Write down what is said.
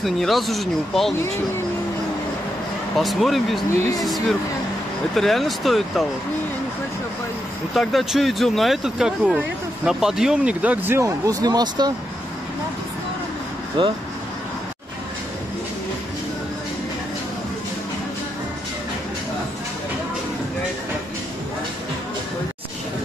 Ни разу же не упал ничего. Посмотрим весь Тбилиси сверху. Это реально стоит того? Не, не хочу, боюсь. Ну тогда что, идем на этот, как его? На подъемник, да? Где он? Возле моста? На ту сторону. Да?